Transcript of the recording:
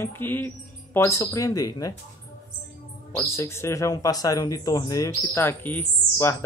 Que pode surpreender, né? Pode ser que seja um passarinho de torneio que está aqui guardado.